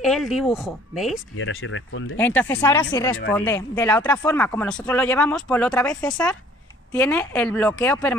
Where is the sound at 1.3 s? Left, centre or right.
Left.